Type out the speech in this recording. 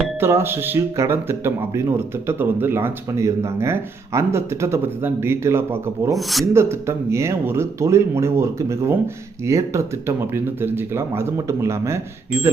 முத்ரா சிசு கடன் திட்டம் அப்படின்னு ஒரு திட்டத்தை வந்து லான்ச் பண்ணி இருந்தாங்க. அந்த திட்டத்தை பற்றி தான் டீட்டெயிலாக பார்க்க போகிறோம். இந்த திட்டம் ஏன் ஒரு தொழில் முனைவோருக்கு மிகவும் ஏற்ற திட்டம் அப்படின்னு தெரிஞ்சுக்கலாம். அது மட்டும் இல்லாமல் இதில்